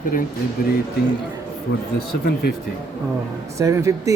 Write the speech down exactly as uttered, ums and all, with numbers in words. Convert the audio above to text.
Different everything for the seven fifty. Oh, seven fifty.